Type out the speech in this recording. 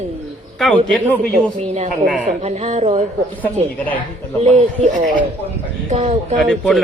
97เข้าไปอยู่ มีนาคม ข้างหน้า 2567 สักนี้ก็ได้ เลขที่ออก 9 97 ได้ปน